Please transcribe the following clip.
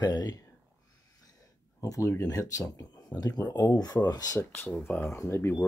Hopefully we can hit something. I think we're 0 for 6 so far. Maybe we're.